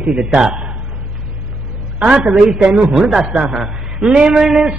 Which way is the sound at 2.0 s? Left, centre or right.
Centre.